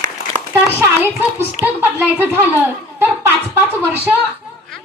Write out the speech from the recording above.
तर शाळेचं पुस्तक बदलायचं झालं तर 5-5 वर्ष.